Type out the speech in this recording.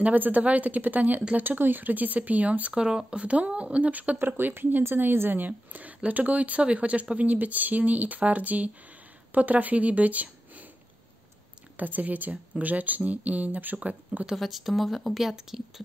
Nawet zadawali takie pytanie, dlaczego ich rodzice piją, skoro w domu na przykład brakuje pieniędzy na jedzenie. Dlaczego ojcowie, chociaż powinni być silni i twardzi, potrafili być tacy, wiecie, grzeczni i na przykład gotować domowe obiadki.